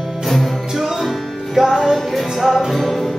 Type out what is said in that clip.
ทุกการกระทำ